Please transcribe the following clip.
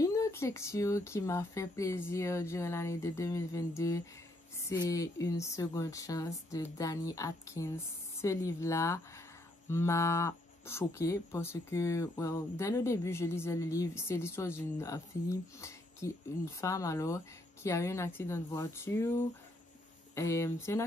Une autre lecture qui m'a fait plaisir durant l'année de 2022, c'est Une seconde chance de Danny Atkins. Ce livre-là m'a choquée parce que, well, dès le début, je lisais le livre. C'est l'histoire d'une fille, une femme alors, qui a eu un accident de voiture. Et c'est un